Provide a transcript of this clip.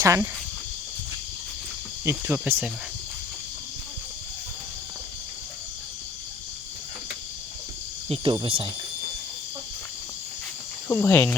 ฉัน อีกตัวไปใส่มา อีกตัวไปใส่ คือบ่เห็น